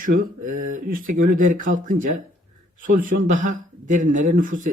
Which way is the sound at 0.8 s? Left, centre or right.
Right.